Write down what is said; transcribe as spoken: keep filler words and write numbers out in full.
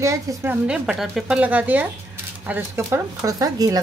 लिया जिसमें हमने बटर पेपर लगा दिया है और इसके ऊपर हम थोड़ा सा घी लगा।